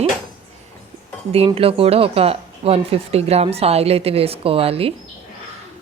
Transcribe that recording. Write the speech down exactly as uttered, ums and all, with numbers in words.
దీంట్లో కూడా ఒక one fifty grams oil అయితే వేసుకోవాలి.